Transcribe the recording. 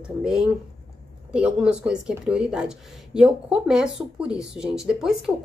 Também. Tem algumas coisas que é prioridade. E eu começo por isso, gente. Depois que eu